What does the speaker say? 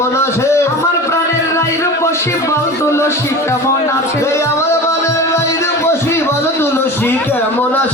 আছে? আমার প্রাণের রাই রূপসী বল তুলসী কেমন আছে? এই আমার প্রাণের রাই রূপসী বল তুলসী কেমন আছে?